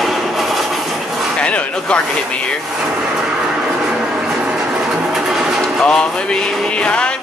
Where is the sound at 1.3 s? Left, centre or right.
Left.